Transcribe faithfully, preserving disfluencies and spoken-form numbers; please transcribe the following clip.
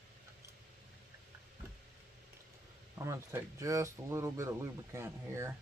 I'm going to take just a little bit of lubricant here.